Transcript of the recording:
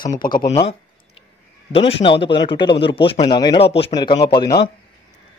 நம்ம பார்க்க போனால் தனுஷ் நான் வந்து பார்த்தீங்கன்னா ட்விட்டரில் வந்து ஒரு போஸ்ட் பண்ணியிருந்தாங்க. என்னடா போஸ்ட் பண்ணியிருக்காங்க பார்த்தீங்கன்னா,